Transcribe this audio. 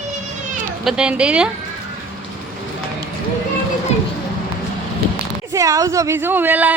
બધાને દઈ દે. છે, આવજો બીજું વેલા.